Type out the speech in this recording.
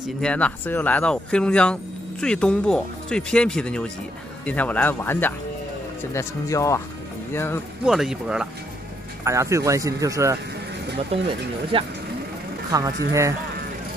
今天呢，这又来到黑龙江最东部、最偏僻的牛集。今天我来晚点，现在成交啊已经过了一波了。大家最关心的就是我们东北的牛价，看看今天。